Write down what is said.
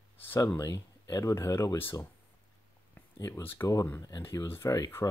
Suddenly, Edward heard a whistle. It was Gordon, and he was very cross.